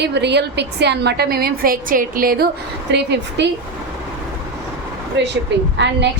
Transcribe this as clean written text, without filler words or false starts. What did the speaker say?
Real పిక్సే అనమాట, మేమేం fake చేయట్లేదు. 350 free shipping. And next.